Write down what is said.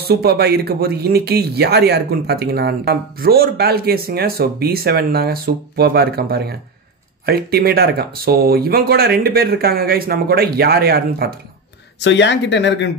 சூப்பராக இருக்க போது இன்னைக்கு யார் யாருக்குன்னு பார்த்தீங்கன்னா ரோர் பேல் கேஸுங்க. ஸோ B7 தாங்க, சூப்பராக இருக்கான் பாருங்க, அல்டிமேட்டாக இருக்கான். ஸோ இவன் கூட ரெண்டு பேர் இருக்காங்க கைஸ். நம்ம கூட யார் யாருன்னு பார்த்துடலாம். ஸோ என்கிட்ட என்ன இருக்குன்னு